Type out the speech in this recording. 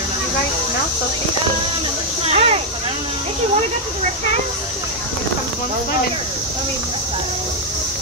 You guys smell so fishy. Alright. If you want to go to the reptiles? Here comes one swimming.